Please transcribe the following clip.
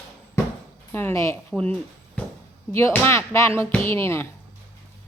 นั่นแหละฝุ่น เยอะมากด้านเมื่อกี้นี่นะ